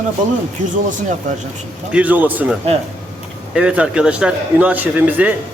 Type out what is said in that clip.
Sana balığın pirzolasını yap vereceğim şimdi. Tamam. Pirzolasını. Evet. Evet arkadaşlar, Ünal şefimize.